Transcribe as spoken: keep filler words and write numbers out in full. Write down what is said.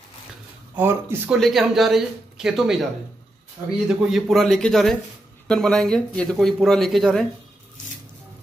और इसको लेके हम जा रहे हैं, खेतों में जा रहे हैं। अभी ये देखो, ये पूरा लेके जा रहे हैं, चिकन बनाएंगे। ये देखो, ये पूरा लेके जा रहे हैं।